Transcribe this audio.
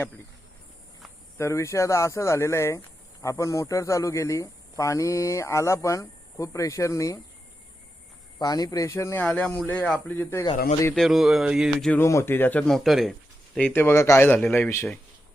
आपली. तर विषय आता असं झालेला आहे, आपण मोटर चालू केली, पाणी आला पण खूप प्रेशरनी. पाणी प्रेशरनी आल्यामुळे आपली जिथे घरामध्ये इथे ही जी रूम होती ज्याच्यात मोटर आहे, ते इथे बघा काय झालेला आहे विषय.